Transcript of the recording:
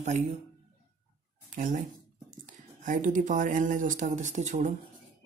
पाइयो। यसलाई I to the power एनलाई जस्ताको त्यस्तै छोडौँ।